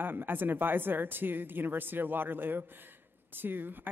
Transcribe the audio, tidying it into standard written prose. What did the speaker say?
as an advisor to the University of Waterloo, to